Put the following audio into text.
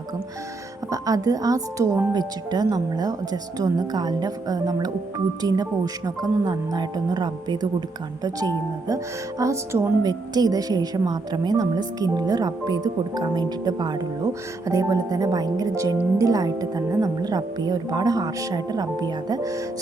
അപ്പോൾ അത് ആ സ്റ്റോൺ വെച്ചിട്ട് നമ്മൾ ജസ്റ്റ് ഒന്ന് കാലിന്റെ നമ്മൾ ഉപ്പൂറ്റീന്റെ പോർഷനൊക്കെ ഒന്ന് നന്നായിട്ടൊന്ന് റബ്ബ് ചെയ്ത് കൊടുക്കുകയാണ് കേട്ടോ ചെയ്യുന്നത്. ആ സ്റ്റോൺ വെറ്റ് ചെയ്ത ശേഷം മാത്രമേ നമ്മൾ സ്കിന്നിൽ റബ്ബ് ചെയ്ത് കൊടുക്കാൻ വേണ്ടിയിട്ട് പാടുള്ളൂ. അതേപോലെ തന്നെ ഭയങ്കര ജെൻറ്റിലായിട്ട് തന്നെ നമ്മൾ റബ്ബ് ചെയ്യുക, ഒരുപാട് ഹാർഷായിട്ട് റബ്ബ് ചെയ്യാതെ.